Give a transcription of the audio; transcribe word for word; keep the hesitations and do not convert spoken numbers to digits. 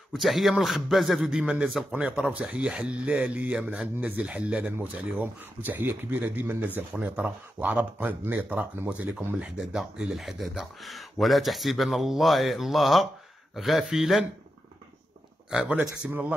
وتحية من الخبازات وديما الناس ديال القنيطره، وتحية حلاليه من عند الناس ديال الحلاله نموت عليهم، وتحية كبيرة ديما الناس ديال القنيطره وعرب قنيطره نموت عليكم من الحداده إلى الحداده. ولا تحسبن الله الله غافلا، ولا تحسبن الله.